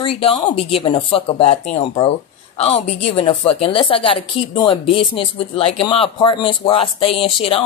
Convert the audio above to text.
Street, though, I don't be giving a fuck about them, bro. I don't be giving a fuck unless I gotta keep doing business with, like, in my apartments where I stay and shit. I